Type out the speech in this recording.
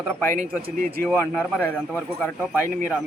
పైనుంచి వచ్చింది జీవో అంటున్నారు. మరి అది ఎంతవరకు కరెక్టో పైన మీరు.